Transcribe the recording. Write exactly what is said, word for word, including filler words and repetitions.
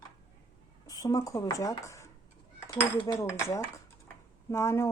Sumak olacak, pul biber olacak, nane.